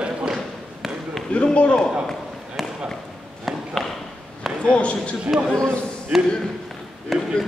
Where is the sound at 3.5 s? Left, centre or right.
Centre.